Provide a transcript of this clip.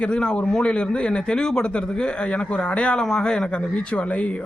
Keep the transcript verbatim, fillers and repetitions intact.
நான் ஒரு மூலையிலிருந்து என்னை தெளிவுபடுத்துறதுக்கு எனக்கு ஒரு அடையாளமாக எனக்கு அந்த வீச்சு வலை.